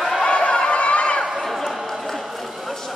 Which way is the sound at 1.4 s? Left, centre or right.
Centre.